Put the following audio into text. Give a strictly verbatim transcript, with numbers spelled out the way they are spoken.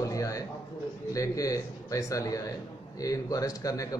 लिया है, लेके पैसा लिया है। ये इनको अरेस्ट करने के।